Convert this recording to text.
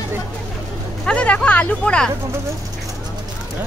আচ্ছা দেখো আলু পোড়া।